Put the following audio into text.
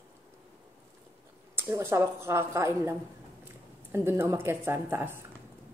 Yung asawa ko kakakain lang. Andun na umakyat sa taas.